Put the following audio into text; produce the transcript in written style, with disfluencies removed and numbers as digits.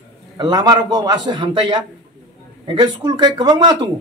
Lama rok bo aswk hamtaiya. Hingke school khe kwbangma tongo.